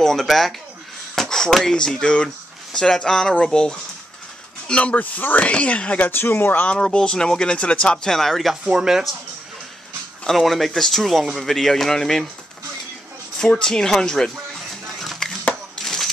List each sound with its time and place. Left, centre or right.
0.0 s speech: centre; by 4.9 s left
4.9 s speech: left
5.9 s speech: left
6.7 s speech: centre
8.0 s speech: centre
8.6 s speech: centre
10.2 s speech: centre
13.4 s speech: centre
14.5 s music: centre
15.8 s a sound: centre